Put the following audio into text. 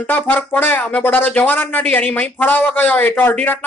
ફરક પડે, અમે બધા તો જવાના જ નથી. એની મહી ફળાવા ગયો એ તો અડધી રાતના.